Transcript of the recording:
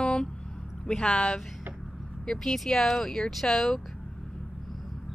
We have your PTO, your choke.